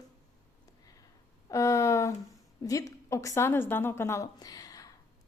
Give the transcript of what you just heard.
Від Оксани з даного каналу.